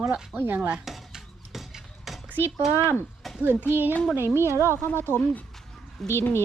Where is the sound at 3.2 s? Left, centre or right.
Centre.